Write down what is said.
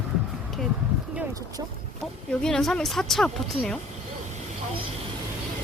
이렇게 풍경이 좋죠? 여기는 304차 아파트네요.